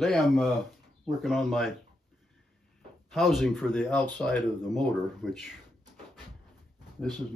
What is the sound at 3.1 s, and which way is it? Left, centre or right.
Speech, centre.